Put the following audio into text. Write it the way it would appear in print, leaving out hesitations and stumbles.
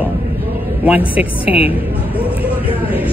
116.